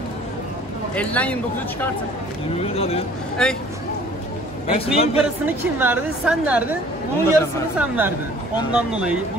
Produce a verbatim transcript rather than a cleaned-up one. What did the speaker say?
elliden yirmi dokuzu çıkartın. yirmi bir kalıyor. Ey. Ekmeğin parasını kim verdi? Sen verdin. Bunun yarısını sen verdin. Ondan dolayı.